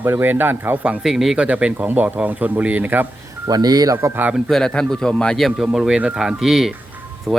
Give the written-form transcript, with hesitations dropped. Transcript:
บริเวณด้านเขาฝั่งซีกนี้ก็จะเป็นของบ่อทองชลบุรีนะครับ วันนี้เราก็พาเพื่อนๆและท่านผู้ชมมาเยี่ยมชมบริเวณสถานที่สวย